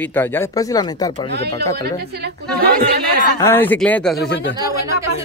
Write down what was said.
Ya después sí la van a necesitar para venirse para acá, tal vez. Ah, bicicleta, suficiente. Lo bueno que sí.